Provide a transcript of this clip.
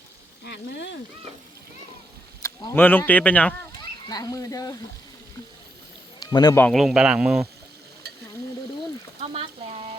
อ่านมือ มือลุงตีเป็นหยัง ล้างมือเด้อ มือบอกลุงไปล้างมือ ล้างมือดูดุน เอามักแล้